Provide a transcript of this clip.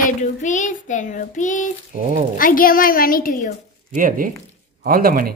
100 rupees, 10 rupees. Oh. I give my money to you. Really? All the money?